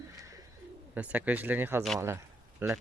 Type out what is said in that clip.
Więc jakoś źle nie chodzą, ale lepiej.